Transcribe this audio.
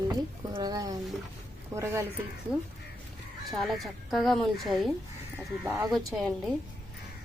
కూరగాయల సీడ్స్ చాలా చక్కగా మొలిచాయి, అసలు బాగా వచ్చాయండి.